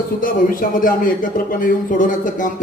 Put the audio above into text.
सुद्धा भविष्यामध्ये आम्ही एकत्रपणे येऊन सोडवण्याचं काम.